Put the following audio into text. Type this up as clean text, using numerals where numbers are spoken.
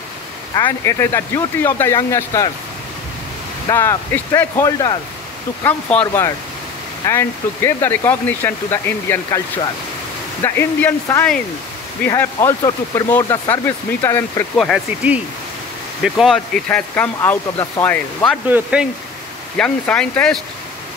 And it is the duty of the youngsters, the stakeholders, to come forward and to give the recognition to the Indian culture. The Indian science, we have also to promote the service meter and precocity because it has come out of the soil. What do you think, young scientist?